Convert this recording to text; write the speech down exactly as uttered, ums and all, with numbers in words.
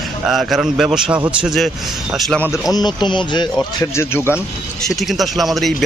আহ, কারণ ব্যবসা হচ্ছে যে আসলে আমাদের অন্যতম যে অর্থের যে যোগান, সেটি কিন্তু আসলে আমাদের এই।